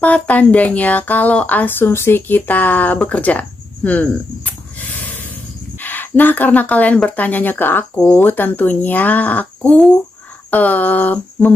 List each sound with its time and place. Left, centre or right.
0.0 s speech: left
3.0 s a sound: left
5.8 s speech: left